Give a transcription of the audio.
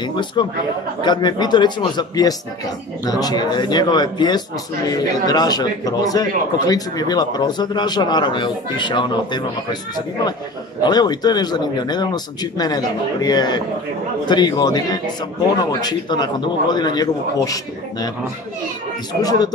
Engleskom. Kad me pitao recimo za pjesnika, znači njegove pjesme su mi draže od proze, ko klincu mi je bila proza draža, naravno evo, piše ono o temama koje su me zanimale, ali evo i to je nešto zanimljivo, nedavno sam čitao, ne nedavno, prije 3 godine sam ponovo čitao nakon dugo godina njegovu poštu, ne, i skužio da